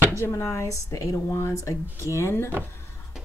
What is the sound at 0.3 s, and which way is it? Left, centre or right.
Speech, left.